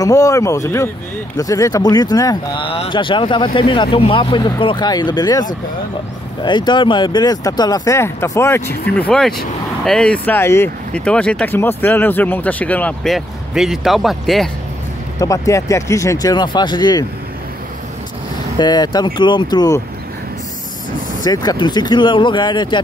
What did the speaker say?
Amor, irmão, você viu? Você vê, tá bonito, né? Tá. Já já ela tava terminar, tem um mapa ainda pra colocar ainda, beleza? Bacana. Então, irmão, beleza? Tá tudo na fé? Tá forte? Firme e forte? É isso aí. Então a gente tá aqui mostrando, né? Os irmãos que tá chegando a pé, veio de Taubaté. Taubaté até aqui, gente, é uma faixa de... tá no quilômetro 114, não sei que lugar, né? Tem